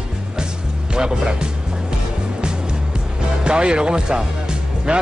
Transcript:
Gracias. Voy a comprar. Caballero, ¿cómo está? ¿Me va